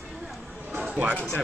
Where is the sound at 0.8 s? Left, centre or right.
Centre.